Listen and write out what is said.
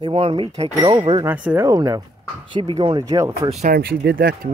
They wanted me to take it over, and I said, oh no. She'd be going to jail the first time she did that to me.